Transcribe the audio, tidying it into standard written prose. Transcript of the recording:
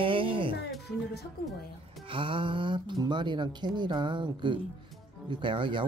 분말 분유를 섞은 거예요. 아, 분말이랑 캔이랑 그러니까.